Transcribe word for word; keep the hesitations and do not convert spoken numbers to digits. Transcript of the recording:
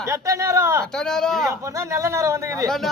கெட்ட நேரம். கெட்ட நேரம். அப்புறம் தான் நல்ல நேரம் வந்துக்குது. நல்ல.